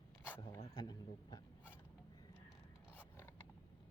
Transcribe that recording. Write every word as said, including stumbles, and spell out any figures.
So hawakan ang lupa.